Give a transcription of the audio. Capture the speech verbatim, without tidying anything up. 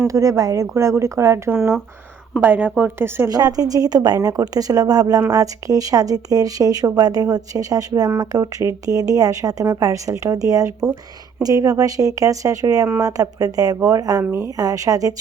ধরে বাইরে ঘোরাঘুরি করার জন্য বায়না করতেছিল। সাজিদ যেহেতু বায়না করতেছিল, ভাবলাম আজকে সাজিদের সেই সুবাদে হচ্ছে শাশুড়ি আম্মাকেও ট্রিট দিয়ে দিই, আর সাথে আমি পার্সেলটাও দিয়ে আসবো। যেই বাবা সেই কাজ, শাশুড়ি আম্মা, তারপরে দেবর, আমি আর সাজিদ।